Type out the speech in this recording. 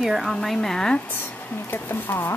Here on my mat. Let me get them off.